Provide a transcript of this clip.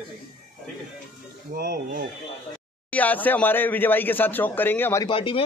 आज से हमारे विजय भाई के साथ शौक करेंगे हमारी पार्टी में।